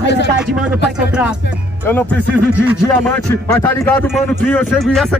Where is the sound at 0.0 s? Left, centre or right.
Left.